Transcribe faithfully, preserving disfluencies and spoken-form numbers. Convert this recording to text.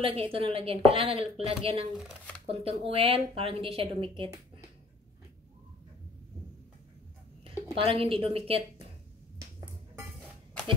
Lagyan ito ng lagyan. Kailangan lagyan ng konting oil parang hindi siya dumikit. Parang hindi dumikit.